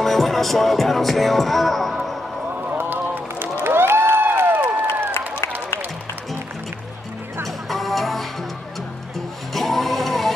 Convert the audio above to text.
When I show up, got 'em saying wow.